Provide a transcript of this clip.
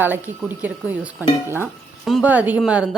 கலக்கி குடிக்கிறதுக்கும் யூஸ் பண்ணிக்கலாம். ரொம்ப அதிகமாக இருந்தால்.